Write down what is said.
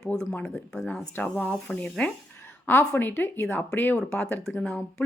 போதுமானது. இப்போ நான் ஸ்டவ்வை ஆஃப் பண்ணிடுறேன். ஆஃப் பண்ணிவிட்டு இதை அப்படியே ஒரு பாத்திரத்துக்கு நான்.